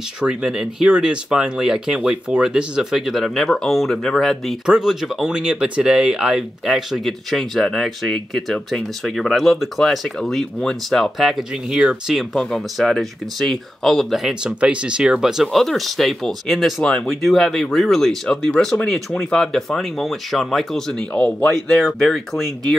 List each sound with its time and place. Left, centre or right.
0.2 s speech: centre
4.6 s speech: centre
6.6 s speech: centre
12.4 s speech: centre
14.4 s speech: centre